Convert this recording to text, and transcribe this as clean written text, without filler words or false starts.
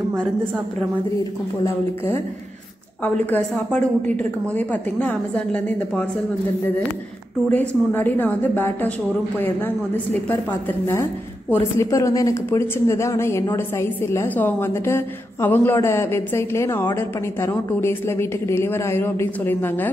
மருந்து சாப்பிட்ற மாதிரி இருக்கும் போல் அவளுக்கு. அவளுக்கு சாப்பாடு ஊட்டிகிட்டு இருக்கும் போதே பார்த்திங்கன்னா அமேசான்லேருந்து இந்த பார்சல் வந்திருந்தது. 2 டேஸ் முன்னாடி நான் வந்து பேட்டா ஷோரூம் போயிருந்தேன். அங்கே வந்து ஸ்லிப்பர் பார்த்துருந்தேன். ஒரு ஸ்லிப்பர் வந்து எனக்கு பிடிச்சிருந்தது, ஆனால் என்னோடய சைஸ் இல்லை. ஸோ அவங்க வந்துட்டு அவங்களோட வெப்சைட்லேயே நான் ஆர்டர் பண்ணி தரோம், 2 டேஸில் வீட்டுக்கு டெலிவர் ஆயிரும் அப்படின்னு சொல்லியிருந்தாங்க.